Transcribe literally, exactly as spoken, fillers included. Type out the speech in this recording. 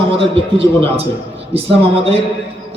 আমাদের ব্যক্তি জীবনে আছে, ইসলাম আমাদের।